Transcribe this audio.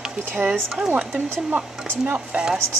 because I want them to melt fast.